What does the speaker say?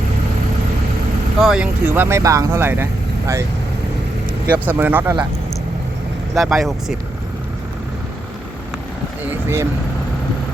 ก็ยังถือว่าไม่บางเท่าไหร่นะใบ เกือบเสมอน็อตแล้วแหละ ได้ใบ60นี่ฟิล์ม